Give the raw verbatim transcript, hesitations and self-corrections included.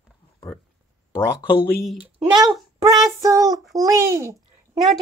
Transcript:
Bro- broccoli? No, Brussels. No.